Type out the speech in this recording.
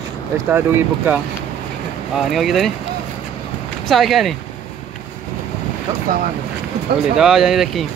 Pesta 2000 kang. Ha, ni kita ni. Besar ikan ni. Tak besar mana. Boleh dah jadi leking.